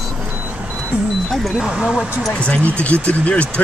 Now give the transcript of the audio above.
I don't know what you like. Because I need to get to the nearest.